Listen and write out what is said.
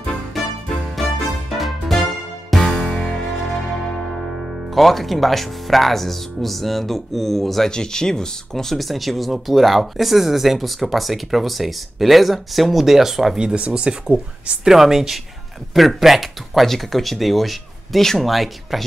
Coloca aqui embaixo frases usando os adjetivos com substantivos no plural, nesses exemplos que eu passei aqui para vocês, beleza? Se eu mudei a sua vida, se você ficou extremamente perplexo com a dica que eu te dei hoje, deixa um like pra